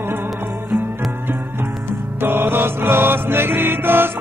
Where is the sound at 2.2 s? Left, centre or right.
Right.